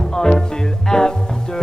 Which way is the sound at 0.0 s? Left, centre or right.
Centre.